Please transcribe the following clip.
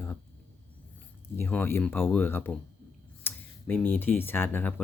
ครับ ยี่ห้อ M Power ครับผม ไม่มีที่ชาร์จนะครับ